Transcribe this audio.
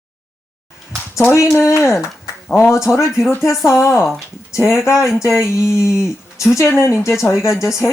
저희는 저를 비롯해서 제가 이제 이 주제는 이제 저희가 이제 세